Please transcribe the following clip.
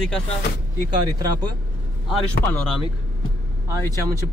Zic așa, e că are trapă, are și panoramic. Aici am început.